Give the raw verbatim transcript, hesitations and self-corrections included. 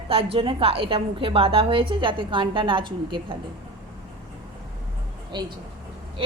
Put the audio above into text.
তার জন্য এটা মুখে বাঁধা হয়েছে যাতে কানটা না চুলকে ফেলে। এই যে।